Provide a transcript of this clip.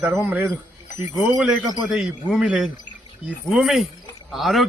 ధర్మం లేదు. ఈ గోవు లేకపోతే ఈ భూమి లేదు. ఈ భూమి ఆరోగ్య.